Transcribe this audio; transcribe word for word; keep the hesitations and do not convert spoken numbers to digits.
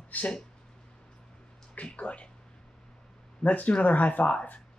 Sit. Okay, good. Let's do another high five.